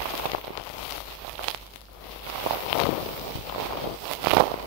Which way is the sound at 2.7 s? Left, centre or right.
Left.